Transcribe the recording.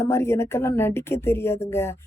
மாதிரி எனக்கெல்லாம் நடிக்க தெரியாதுங்க.